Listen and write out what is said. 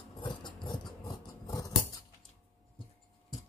(no speech)